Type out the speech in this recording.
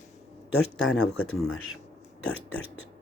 Dört tane avukatım var. Dört dört.